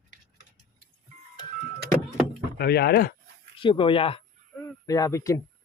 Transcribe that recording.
เอายาเด้อ คิวไปเอายา เอายาไปกิน